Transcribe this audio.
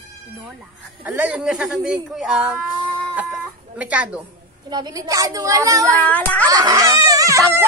Tinola. Ala, yun nga sasabihin ko, mechado. Sinabi ko na Mechado, wala. Wala. Pag